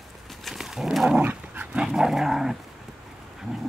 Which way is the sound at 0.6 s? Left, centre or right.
Centre.